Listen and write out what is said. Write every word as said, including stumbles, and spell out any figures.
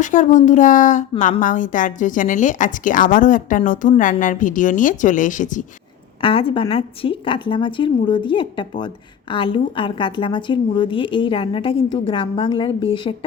নমস্কার বন্ধুরা, মাম্মা উইথ আর্য চ্যানেলে আজকে আবারও একটা নতুন রান্নার ভিডিও নিয়ে চলে এসেছি। আজ বানাচ্ছি কাতলা মাছের মুড়ো দিয়ে একটা পদ। আলু আর কাতলা মাছের মুড়ো দিয়ে এই রান্নাটা কিন্তু গ্রাম বাংলার বেশ একটা।